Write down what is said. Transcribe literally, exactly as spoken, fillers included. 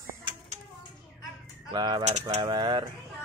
Klewer, klewer.